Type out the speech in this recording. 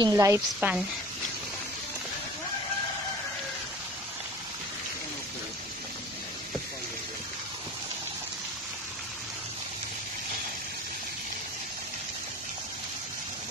Lifespan.